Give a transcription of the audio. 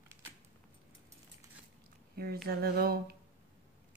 Here's a little